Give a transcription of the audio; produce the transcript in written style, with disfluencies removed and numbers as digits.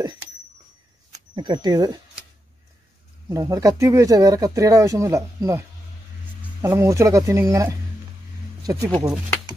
Cut ചെയ്ത് അത് കത്തി ഉപയോഗിച്ചാൽ വേറെ കത്രിയുടെ ആവശ്യമൊന്നുമില്ല. എന്താ നല്ല മൂർച്ചയുള്ള കത്തിന് ഇങ്ങനെ ചെത്തിപ്പോക്കോളും.